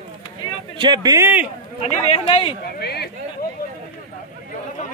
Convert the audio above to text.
چیبی۔ علی ویکھ لئی۔